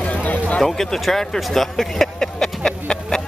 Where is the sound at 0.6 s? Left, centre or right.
Centre.